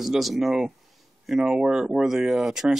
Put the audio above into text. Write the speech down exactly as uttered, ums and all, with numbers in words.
It doesn't know, you know, where, where the uh, trans.